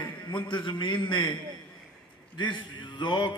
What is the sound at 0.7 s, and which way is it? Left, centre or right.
Speech, left.